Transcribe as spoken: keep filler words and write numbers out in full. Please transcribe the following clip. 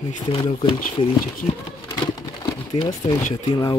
Mas tem mais alguma coisa diferente aqui? Tem bastante, ó. Tem lá.